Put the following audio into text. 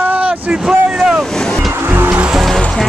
She played him!